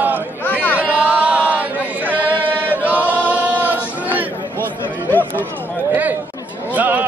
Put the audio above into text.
I ranije došli.